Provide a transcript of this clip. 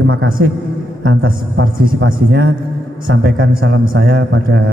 Terima kasih atas partisipasinya. Sampaikan salam saya pada.